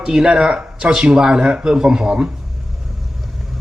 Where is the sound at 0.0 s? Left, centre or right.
Centre.